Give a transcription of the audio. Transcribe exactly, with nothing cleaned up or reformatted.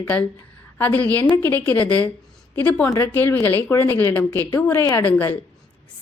அதில் என்ன கிடைக்கிறது? இது போன்ற கேள்விகளை குழந்தைகளிடம் கேட்டு உரையாடுங்கள்.